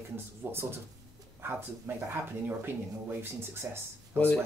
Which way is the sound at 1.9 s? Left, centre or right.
Right.